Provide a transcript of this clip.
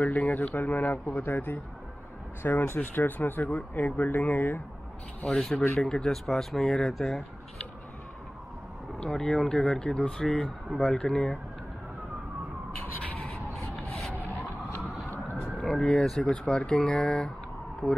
Building है जो कल मैंने आपको बताई थी, सेवन सिस्टर्स में से कोई एक बिल्डिंग है ये, और इसी बिल्डिंग के जस्ट पास में ये रहते हैं। और ये उनके घर की दूसरी बालकनी है। और ये ऐसी कुछ पार्किंग है पूरे।